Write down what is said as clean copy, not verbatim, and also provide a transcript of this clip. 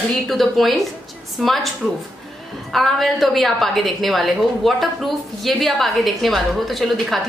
To the point, smudge proof, well तो अभी आप आगे देखने वाले हो। वाटर प्रूफ ये भी आप आगे देखने वाले हो। तो चलो दिखाती।